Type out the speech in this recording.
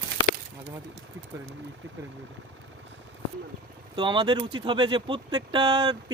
মাঝে মাঝে স্কিপ করে নিবি, স্কিপ করে নিবি। তো আমাদের উচিত হবে যে প্রত্যেকটা।